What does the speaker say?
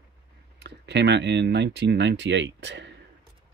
Came out in 1998.